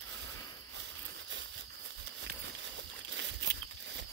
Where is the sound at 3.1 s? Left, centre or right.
Right.